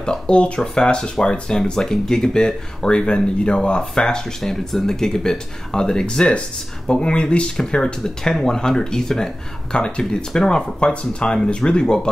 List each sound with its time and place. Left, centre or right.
0.0 s speech: left
1.6 s speech: centre
4.4 s speech: centre; by 10.0 s left
10.3 s speech: centre